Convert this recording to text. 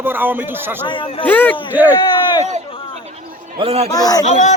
আওয়ামী দুঃশাসন। ঠিক ঠিক। বলেন আর কি বলবেন, বলেন।